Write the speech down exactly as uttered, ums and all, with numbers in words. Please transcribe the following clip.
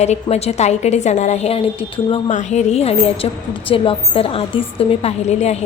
Direct माझ्या ताईकडे जाणार आहे आणि तिथून मग माहेरी. आणि याच्या पुढचे ब्लॉग तर आधीच तुम्ही पाहिलेले आहे.